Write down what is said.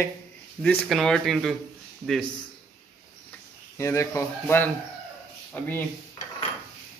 This convert into this. ये देखो बन अभी।